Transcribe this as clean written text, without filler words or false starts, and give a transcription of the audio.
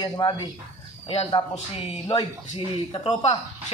Yan si Madi. Ayan, tapos si Lloyd, si Katropa.